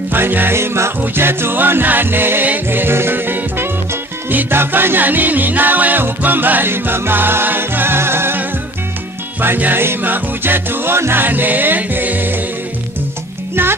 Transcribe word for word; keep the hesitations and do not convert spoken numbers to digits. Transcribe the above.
Fanya hima uje tuonane, nitafanya nini nawe uko mbali mama? Fanya hima uje tuonane. Na.